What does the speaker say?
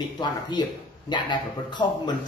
ទណ្ឌភាពអ្នកដែលប្រព្រឹត្តខុសមិន។